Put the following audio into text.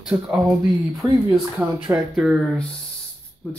Took all the previous contractors'